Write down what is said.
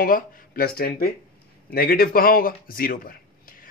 होगा? +10 पे। नेगेटिव कहाँ होगा? 0 पर।